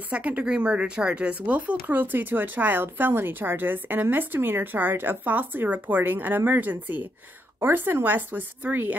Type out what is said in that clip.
Second-degree murder charges, willful cruelty to a child, felony charges, and a misdemeanor charge of falsely reporting an emergency. Orson West was 3.